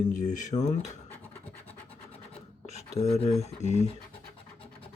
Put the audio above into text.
50, 4 i.